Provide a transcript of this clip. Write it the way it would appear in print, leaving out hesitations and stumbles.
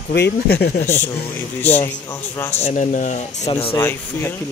Green. Show everything of Rush. And then sunset, happy.